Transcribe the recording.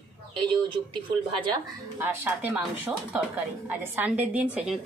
এই যে যুক্তি ফুল ভাজা আর সাথে মাংস তরকারি। আজ সানডের দিন, সেই জন্য।